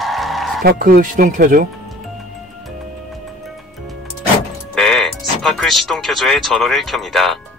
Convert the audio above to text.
스파크 시동 켜줘. 네, 스파크 시동 켜줘의 전원을 켭니다.